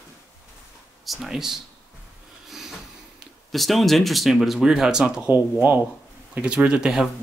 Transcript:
It's nice. The stone's interesting, but it's weird how it's not the whole wall. Like, it's weird that they have